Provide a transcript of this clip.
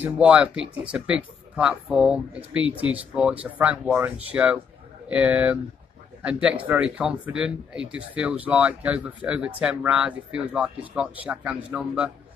Why I picked it, it's a big platform, it's BT Sport, it's a Frank Warren show, and Deck's very confident. He just feels like over 10 rounds, he feels like he's got Shakan's number.